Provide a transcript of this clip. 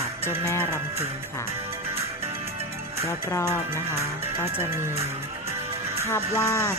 เจ้าแม่รำพึงค่ะ รอบๆนะคะ ก็จะมี ภาพวาด